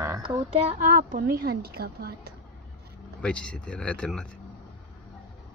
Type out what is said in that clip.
Căutea apă, nu-i handicapat. Băi, ce se te terminat.